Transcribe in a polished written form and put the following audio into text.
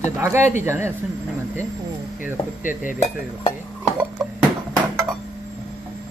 이제 나가야 되잖아요, 손님한테. 그래서 그때 대비해서 이렇게.